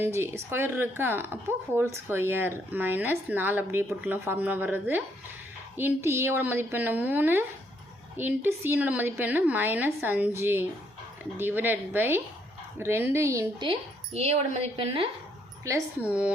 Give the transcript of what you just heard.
5 square இருக்கா? அப்போது whole square minus 4 அப்படியே போட்டுக்கலாம், ஃபார்முலா வர்றது. இன்ட்டு ஏவோட மதிப்பு என்ன? 3. இன்ட்டு சீனோட மதிப்பு என்ன? Minus 5 divided by 2 into ஏவோட மதிப்பு என்ன? ப்ளஸ் 3.